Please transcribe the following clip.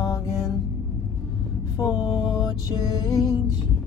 Longing for change.